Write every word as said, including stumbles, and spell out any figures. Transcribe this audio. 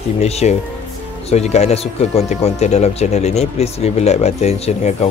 Malaysia. So jika anda suka konten-konten dalam channel ini, please leave a like button, share dengan kawan.